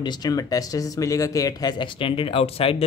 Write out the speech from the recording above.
Distant metastasis मिलेगा कि it has extended outside the।